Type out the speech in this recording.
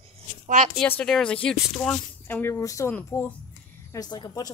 Yesterday there was a huge storm, and we were still in the pool. There's like a bunch of